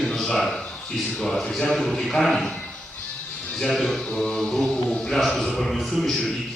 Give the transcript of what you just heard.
На жаль, в цій ситуації взяти в руки камінь, взяти в руку пляшку з запальною сумішю і.